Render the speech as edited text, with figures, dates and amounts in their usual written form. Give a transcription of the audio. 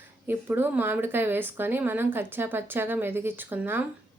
ఇప్పుడు మామిడికాయ వేసుకొని మనం కచ్చా పచ్చాగా మెదిగించుకుందాం.